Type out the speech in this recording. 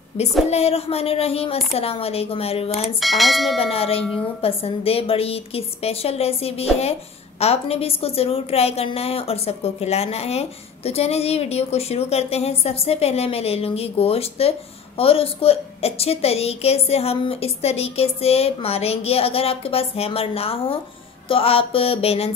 बिस्मिल्लाहिर्रहमानिर्रहीम। अस्सलाम वालेकुम एवरीवन। आज मैं बना रही हूँ पसंदे बड़ी ईद की स्पेशल रेसिपी है। आपने भी इसको ज़रूर ट्राई करना है और सबको खिलाना है। तो चलें जी वीडियो को शुरू करते हैं। सबसे पहले मैं ले लूँगी गोश्त और उसको अच्छे तरीके से हम इस तरीके से मारेंगे। अगर आपके पास हैमर ना हो तो आप बेलन।